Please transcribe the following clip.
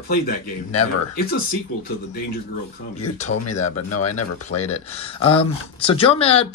Played that game? Never. It's a sequel to the Danger Girl comic. You told me that, but no, I never played it. So Joe Mad.